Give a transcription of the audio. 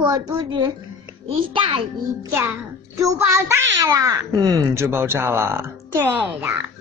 我肚子一大一大就爆炸了。嗯，就爆炸了。对了。